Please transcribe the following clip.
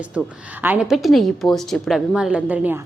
చేస్తూ ఆయన పెట్టిన ఈ పోస్ట్ ఇప్పుడు అభిమానులందరినీ.